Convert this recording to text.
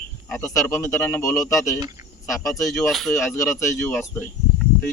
आता सर्पमित्रांना बोलवतात आहे, सापाचाही जीव वाचतोय, अजगराचाही जीव वाचतोय. तर.